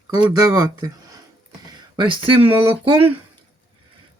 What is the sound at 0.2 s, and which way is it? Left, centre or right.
Speech, centre.